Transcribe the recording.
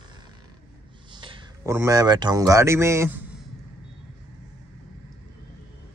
और मैं बैठा हूँ गाड़ी में।